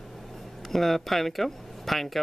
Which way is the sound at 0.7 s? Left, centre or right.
Centre.